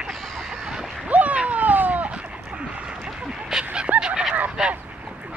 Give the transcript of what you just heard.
Wow.